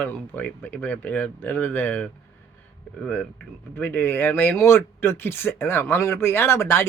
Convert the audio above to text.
போயிட்டு என்னமோ கிட்ஸு என்ன அவங்களை போய் ஏடா தாடி.